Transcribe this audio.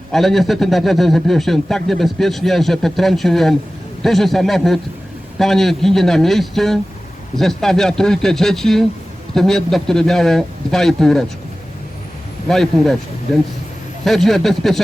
Ale niestety na drodze zrobiło się tak niebezpiecznie, że potrącił ją duży samochód. Pani ginie na miejscu, zostawia trójkę dzieci, w tym jedno, które miało 2,5 roczku. 2,5 roczku, więc chodzi o bezpieczeństwo.